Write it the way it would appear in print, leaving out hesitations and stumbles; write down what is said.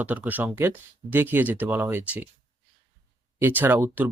সতর্ক সংকেত দেখিয়ে যেতে বলা হয়েছে। এছাড়া উত্তর।